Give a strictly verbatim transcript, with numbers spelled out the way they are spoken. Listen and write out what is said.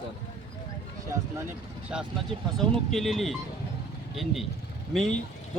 शासनाने शासनाची फसवणूक केलेली आहे यांनी. मी.